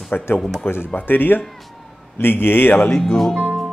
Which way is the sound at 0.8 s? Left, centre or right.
Left.